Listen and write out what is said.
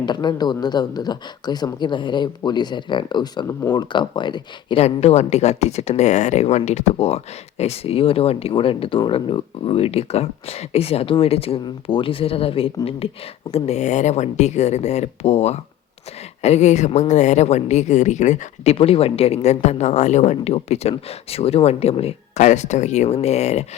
രണ്ടെണ്ണം ഉണ്ട്, ഒന്നതാ ഒന്നതാ. ഗൈസ്, നമുക്ക് നേരെ പോലീസുകാർ രണ്ട് ദിവസം ഒന്ന് മോൾക്കാ പോയത്. ഈ രണ്ട് വണ്ടി കത്തിച്ചിട്ട് നേരെ വണ്ടി എടുത്ത് പോവാം. ഗൈസ്, ഈ ഒരു വണ്ടിയും കൂടെ ഉണ്ട്, ദൂരം വെടിവെക്കാം. ഗൈസ്, അതും വെടിച്ച് പോലീസുകാരതാ വരുന്നുണ്ട്. നമുക്ക് നേരെ വണ്ടി കയറി നേരെ പോവാം. അത് ഗൈസ്, നമ്മൾ നേരെ വണ്ടി കയറിക്കണ്. അടിപൊളി വണ്ടിയാണ്. ഇങ്ങനത്തെ നാല് വണ്ടി ഒപ്പിച്ചാണ്. പക്ഷെ ഒരു വണ്ടി നമ്മൾ കരസ്ഥമാക്കി. നമുക്ക് നേരെ.